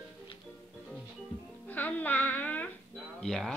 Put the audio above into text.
Mama. Ja.